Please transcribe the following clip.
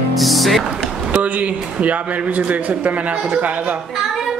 तो जी ये आप मेरे पीछे देख सकते हैं, मैंने आपको दिखाया था।